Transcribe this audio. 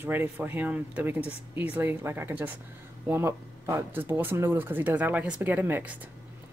Ready for him that we can just easily, like I can just warm up, just boil some noodles because he does not like his spaghetti mixed.